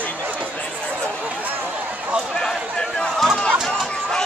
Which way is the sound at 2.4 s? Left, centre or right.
Centre.